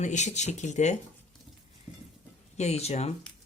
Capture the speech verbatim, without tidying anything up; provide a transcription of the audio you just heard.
Eşit şekilde yayacağım.